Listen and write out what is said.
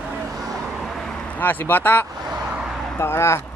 Ah, si Bata. Tara.